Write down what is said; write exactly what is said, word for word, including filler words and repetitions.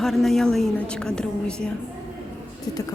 Гарна ялиночка, друзі. Це така.